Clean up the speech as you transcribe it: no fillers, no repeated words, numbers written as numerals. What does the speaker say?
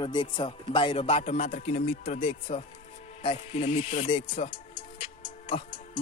देख्छ, बाहिरबाट मात्र किन मित्र देख्छ, ए किन मित्र देख्छ।